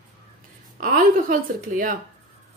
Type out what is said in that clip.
Alcohols இருக்கு இல்லையா?